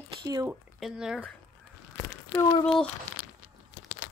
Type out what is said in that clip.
Cute and they're adorable.